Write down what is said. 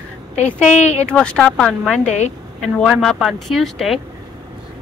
They say it will stop on Monday and warm up on Tuesday.